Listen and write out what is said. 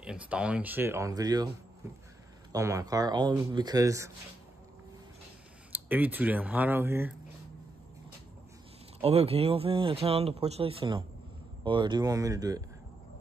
Installing shit on video on my car, all because it be too damn hot out here. Oh, babe, can you go over here and turn on the porch lights or no? Or do you want me to do it?